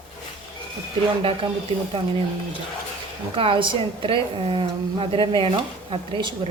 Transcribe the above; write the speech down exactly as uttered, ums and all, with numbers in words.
ഒത്തിരി ഉണ്ടാക്കാൻ ബുദ്ധിമുട്ടോ അങ്ങനെയൊന്നുമില്ല. നമുക്ക് ആവശ്യം എത്ര മധുരം വേണോ അത്രയും ഷുഗർ.